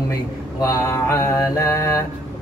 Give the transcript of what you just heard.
Wa ala.